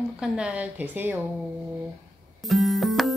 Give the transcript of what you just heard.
행복한 날 되세요.